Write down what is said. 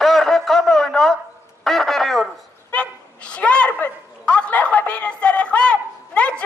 Değerli kamuoyuna bildiriyoruz. Şiyar bin, aqlê xwe bînin serê xwe, ne.